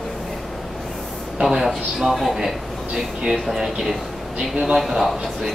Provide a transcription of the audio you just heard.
名古屋津島方面、準急佐屋行きです。神宮前から普通。